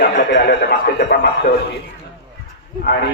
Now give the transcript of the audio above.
आपल्याकडे आल्या होत्या मागच्या वर्षी आणि.